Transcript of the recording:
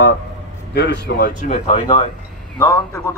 出る人が1名足りないなんてこと。